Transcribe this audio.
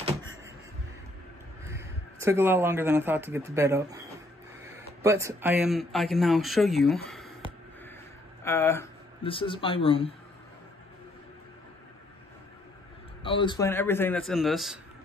Took a lot longer than I thought to get the bed up. But I can now show you. This is my room. I'll explain everything that's in this.